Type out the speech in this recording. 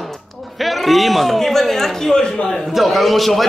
Ih, mano. Quem vai ganhar aqui hoje, mano? Então, caiu no chão, vai.